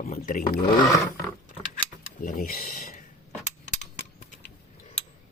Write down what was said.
Mag-drain yung langis.